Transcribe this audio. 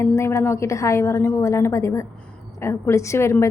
എന്ന് ഇവിടെ നോക്കിയിട്ട് ഹായ് പറഞ്ഞു പോകലാണ് പതിവ്. കുളിച്ച് വരുമ്പോൾ.